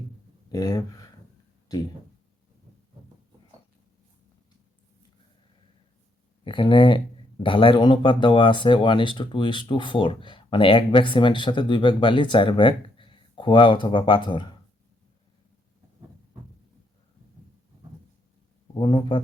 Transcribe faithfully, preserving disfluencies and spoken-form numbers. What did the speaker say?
F T. এখানে ঢালাইয়ের অনুপাত দেওয়া আছে one is to two is to four, মানে এক ব্যাগ সিমেন্টের সাথে দুই ব্যাগ বালি, চার ব্যাগ খোয়া অথবা পাথর। অনুপাত।